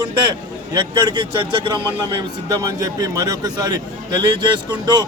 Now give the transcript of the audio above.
ఉంటే ఎక్కడికి చర్చకు రమ్మన్నా మేము సిద్ధమని చెప్పి మరొకసారి తెలియజేసుకుంటూ.